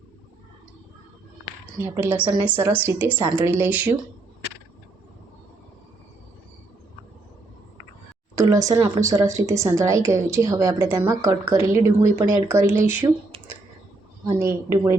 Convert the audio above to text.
અને આપણે લસણને સરસ રીતે સાંતળી લઈશું. તો લસણ આપણું સરસ રીતે સંતળાઈ ગયું છે. હવે આપણે તેમાં કટ કરેલી ડુંગળી પણ એડ કરી લઈશું અને ડુંગળી.